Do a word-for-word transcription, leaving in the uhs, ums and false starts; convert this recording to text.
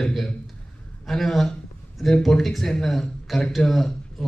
இருக்கு. ஆனால் இந்த பொலிட்டிக்ஸ் என்ன கரெக்டாக.